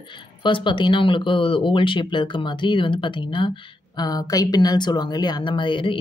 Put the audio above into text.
First பார்த்தீங்கன்னா உங்களுக்கு oval ஷேப்பில் இருக்க மாதிரி இது வந்து பார்த்தீங்கன்னா கைப்பின்னல் சொல்லுவாங்க இல்லையா, அந்த மாதிரி.